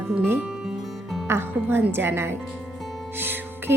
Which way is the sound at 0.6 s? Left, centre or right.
Centre.